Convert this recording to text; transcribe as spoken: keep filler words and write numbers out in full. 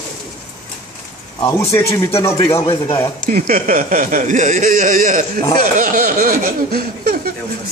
Uh, who said three meter not big? Uh? Where's the guy? Uh? Yeah, yeah, yeah, yeah.